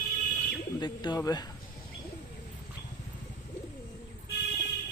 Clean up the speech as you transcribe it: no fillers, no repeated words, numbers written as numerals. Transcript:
দেখতে হবে।